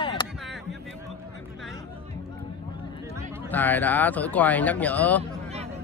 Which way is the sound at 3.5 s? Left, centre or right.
Centre.